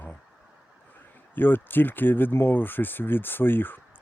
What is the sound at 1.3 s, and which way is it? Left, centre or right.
Speech, left.